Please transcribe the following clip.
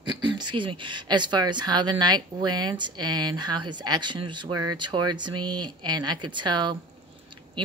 Excuse me, as far as how the night went and how his actions were towards me, and I could tell,